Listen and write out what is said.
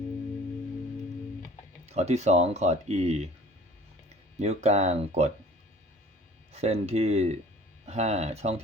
คอร์ดที่ 2 คอร์ด E นิ้วกลางกด เส้นที่ 5 ช่อง